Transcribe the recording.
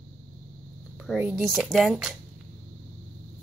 Pretty decent dent.